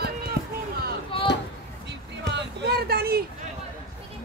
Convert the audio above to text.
Din prima. Dani!